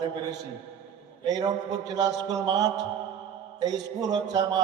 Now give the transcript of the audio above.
পেরেছি। এই রংপুর জেলা স্কুল মাঠ, এই স্কুল হচ্ছে আমার।